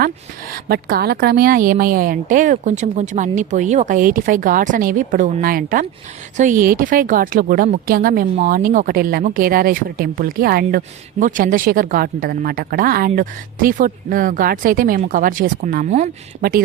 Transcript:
But కాలక్రమేణా ఏమయ్యాయంటే కొంచెం కొంచెం అన్నీ పోయి ఒక 85 ఘాట్స్ అనేవి ఇప్పుడు ఉన్నాయంట. సో ఈ 85 ఘాట్స్లో కూడా ముఖ్యంగా మేము మార్నింగ్ ఒకటి వెళ్ళాము కేదారేశ్వర టెంపుల్కి. అండ్ ఇంకో చంద్రశేఖర్ ఘాట్ ఉంటుంది అనమాట అక్కడ. అండ్ 3-4 ఘాట్స్ అయితే మేము కవర్ చేసుకున్నాము. బట్ ఇది.